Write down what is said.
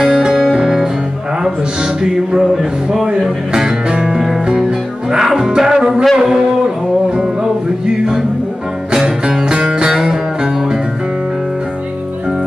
I'm a steamroller for you. I'm bound to roll all over you.